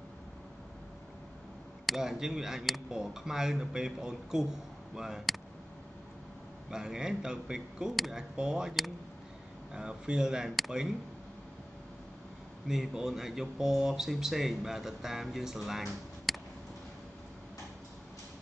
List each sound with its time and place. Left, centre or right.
1.9 s speech: centre
6.7 s speech: centre
9.8 s speech: centre
12.6 s speech: centre